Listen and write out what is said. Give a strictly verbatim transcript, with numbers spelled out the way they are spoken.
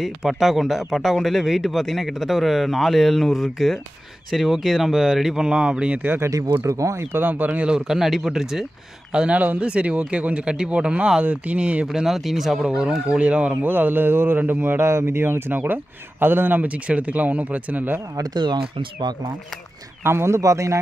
பட்டா கொண்டை பட்டா கொண்டையிலே வெயிட்டு பார்த்தீங்கன்னா கிட்டத்தட்ட ஒரு நாலு எழுநூறு இருக்குது. சரி ஓகே, இது நம்ம ரெடி பண்ணலாம் அப்படிங்கிறதுக்காக கட்டி போட்டிருக்கோம். இப்போ தான் பாருங்கள், இதில் ஒரு கண் அடிபட்டுருச்சு. அதனால வந்து சரி ஓகே கொஞ்சம் கட்டி போட்டோம்னா அது தீனி எப்படி இருந்தாலும் தீனி சாப்பிட வரும். கோழியெல்லாம் வரும்போது அதில் ஏதோ ஒரு ரெண்டு மூணு இடம் மிதி வாங்குச்சுன்னா கூட அதுலேருந்து நம்ம சிக்ஸ் எடுத்துக்கலாம், ஒன்றும் பிரச்சனை இல்லை. அடுத்தது வாங்க ஃப்ரெண்ட்ஸ் பார்க்கலாம். நாம் வந்து பார்த்தீங்கன்னா.